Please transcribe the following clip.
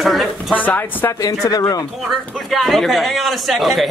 Sidestep into the room. Corner. Who's got it? Okay, hang on a second. Okay.